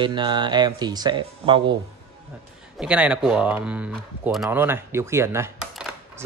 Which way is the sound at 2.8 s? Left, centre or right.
Centre.